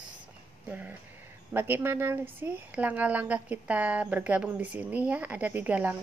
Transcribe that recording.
Nah, bagaimana sih langkah-langkah kita bergabung di sini ya? Ada 3 langkah.